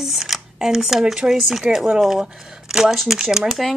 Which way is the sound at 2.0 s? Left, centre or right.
Centre.